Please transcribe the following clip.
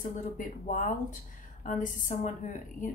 A little bit wild. This is someone who,